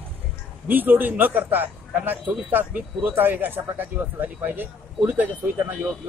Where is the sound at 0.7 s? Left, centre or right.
Right.